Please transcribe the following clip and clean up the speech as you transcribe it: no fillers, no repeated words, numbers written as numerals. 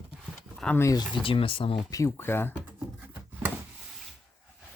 A my już widzimy samą piłkę.